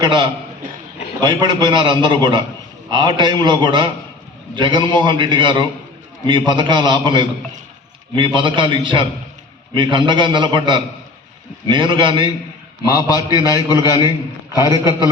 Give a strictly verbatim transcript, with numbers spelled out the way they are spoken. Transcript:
ఇక్కడ భయపడిపోయినారు అందరూ కూడా. ఆ టైంలో కూడా జగన్మోహన్ రెడ్డి గారు మీ పథకాలు ఆపలేదు, మీ పథకాలు ఇచ్చారు, మీకు అండగా నిలబడ్డారు. నేను కానీ, మా పార్టీ నాయకులు కానీ, కార్యకర్తలు.